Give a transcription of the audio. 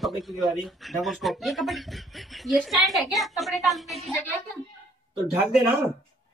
कपड़े क्यों गिरा रही है? ढक उसको। ये कपड़े, ये स्टैंड है क्या? कपड़े टांगने की जगह है क्या? तो ढक देना।